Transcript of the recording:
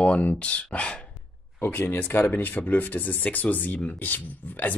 Und okay, und jetzt gerade bin ich verblüfft. Es ist 6:07 Uhr. Also